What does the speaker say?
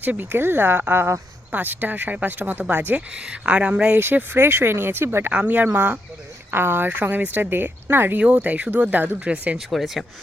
হচ্ছে বিকেল 5টা 5:30 মতো বাজে, আর আমরা এসে ফ্রেশ হয়ে নিয়েছি। বাট আমি আর মা আর সঙ্গে মিস্টার দে, না রিও তাই, শুধু ওর দাদু ড্রেস চেঞ্জ করেছে।